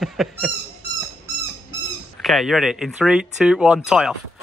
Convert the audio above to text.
Okay, you ready? In 3, 2, 1, tie off.